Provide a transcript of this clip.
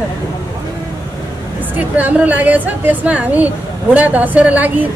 Script राम्रो लागेको छ, त्यसमा हामी घुँडा धसेर लागि।